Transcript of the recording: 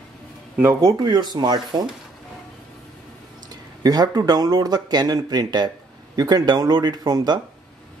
Now go to your smartphone. You have to download the Canon Print app. You can download it from the